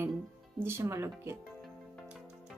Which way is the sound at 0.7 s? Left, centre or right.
Right.